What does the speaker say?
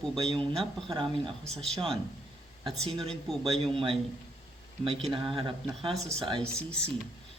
Po ba yung napakaraming akusasyon? At sino rin po ba yung may kinaharap na kaso sa ICC?